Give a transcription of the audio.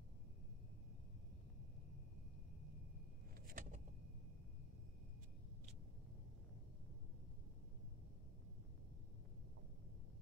(no speech)